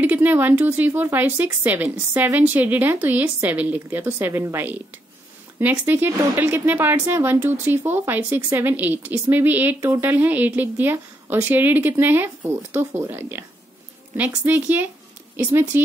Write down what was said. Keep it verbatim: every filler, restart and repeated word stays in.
कितने one two three four five six seven, seven shaded हैं तो ये सेवन लिख दिया, तो seven by eight. Next देखिए टोटल कितने पार्ट्स हैं, one two three four five six seven eight, इसमें भी एट टोटल है, एट लिख दिया, और शेडेड कितने हैं फोर, तो फोर आ गया। नेक्स्ट देखिए इसमें थ्री।